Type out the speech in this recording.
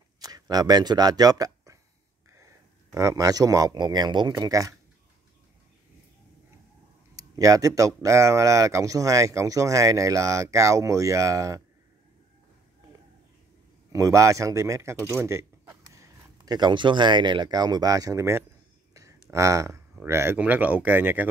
Là Bensouda chớp đó. Mã số 1, 1400k. Và tiếp tục là cộng số 2, cộng số 2 này là cao 13 cm các cô chú anh chị. Cái cộng số 2 này là cao 13 cm. Rễ cũng rất là ok nha các.